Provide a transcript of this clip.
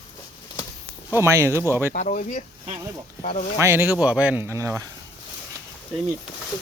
โอ้ไม้คือบอกไป ปาดเอาไว้พี่ ห่างเลยบอก ปาดเอาไว้ ไม้อันนี้คือบอกไปอันนั้นวะ ใช้มีด